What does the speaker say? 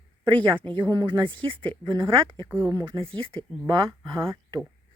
Приятний, його можна з'їсти, виноград, якого можна з'їсти багато.